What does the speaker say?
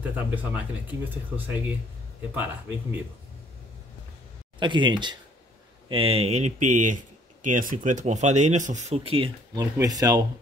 Vou tentar abrir essa máquina aqui e ver se vocês conseguem reparar. Vem comigo. Tá aqui, gente. NP 550, como eu falei, né? Suzuki, nome comercial.